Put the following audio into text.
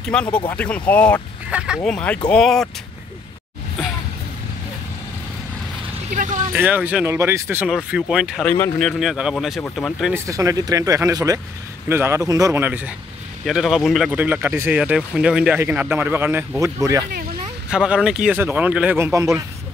কিমান হ'ব গুৱাহাটীখন হট, অ' মাই গড। এয়া হৈছে নলবাৰী ষ্টেচনৰ ভিউ পইণ্ট আৰু ইমান ধুনীয়া ধুনীয়া জেগা বনাইছে বৰ্তমান। ট্ৰেইন ষ্টেচনেদি ট্ৰেইনটো এখানে চলে, কিন্তু জেগাটো সুন্দৰ বনাই দিছে। ইয়াতে থকা বনবিলাক গোটেইবিলাক কাটিছে। ইয়াতে সন্ধিয়া সন্ধিয়া আহি কিনে আড্ডা মাৰিবৰ কাৰণে বহুত বঢ়িয়া। খাবৰ কাৰণে কি আছে দোকানত গ'লেহে গম পাম ব'ল।